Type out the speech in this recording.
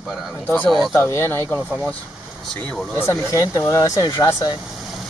Para algún famoso. Entonces voy a estar bien ahí con los famosos. Sí, boludo. Esa es mi gente, boludo, esa es mi raza.